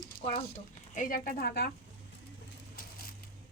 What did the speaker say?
করা হতো। এই যে একটা ধাগা।